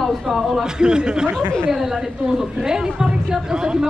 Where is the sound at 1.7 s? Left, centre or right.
Centre.